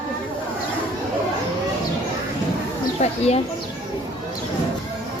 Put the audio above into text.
Apa iya?